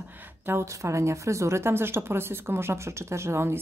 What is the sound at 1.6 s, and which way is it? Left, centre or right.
Speech, right.